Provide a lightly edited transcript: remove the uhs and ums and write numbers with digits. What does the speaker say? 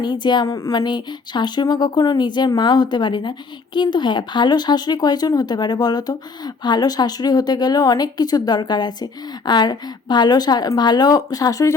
যে মানে শাশুড়ি মা কখনো নিজের মা হতে পারে না, কিন্তু হ্যাঁ, ভালো শাশুড়ি কয়জন হতে পারে বলো তো? ভালো শাশুড়ি হতে গেলেও অনেক কিছুর দরকার আছে। আর ভালো ভালো শাশুড়ি।